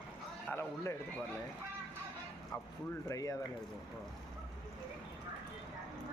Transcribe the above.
அதெல்லாம் உள்ளே எடுத்து பாருங்க, ஃபுல் ட்ரையாக தானே இருக்கும்.